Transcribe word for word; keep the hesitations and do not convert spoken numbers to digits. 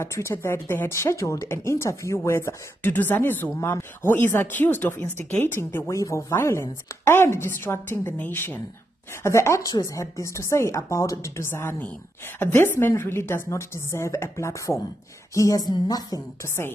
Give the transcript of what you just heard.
Tweeted that they had scheduled an interview with Duduzane Zuma, who is accused of instigating the wave of violence and distracting the nation. The actress had this to say about Duduzane. This man really does not deserve a platform. He has nothing to say.